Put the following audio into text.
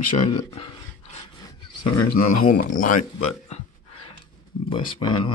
Show you that. Sorry, there's not a whole lot of light, but best way I know.